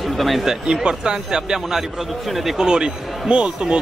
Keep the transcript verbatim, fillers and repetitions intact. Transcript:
Assolutamente importante. Abbiamo una riproduzione dei colori molto molto.